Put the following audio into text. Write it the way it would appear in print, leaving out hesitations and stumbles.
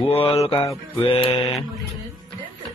Wol kabeh.